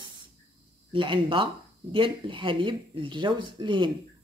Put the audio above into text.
العنبه ديال الحليب الجوز الهند.